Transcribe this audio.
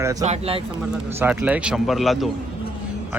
60ला एक, 100ला दोन. 60ला एक, 100ला दोन.